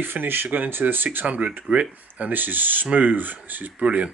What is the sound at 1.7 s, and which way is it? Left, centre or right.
Speech, right.